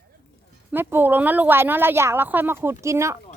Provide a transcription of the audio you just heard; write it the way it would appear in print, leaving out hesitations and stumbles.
ไม่ปลูกหรอกนะลูกหวายเนาะเราอยากเราค่อยมาขุดกินเนาะ